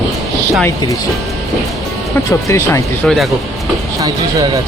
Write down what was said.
37, 36, 37, ওই দেখো 37 হয়ে গেছে।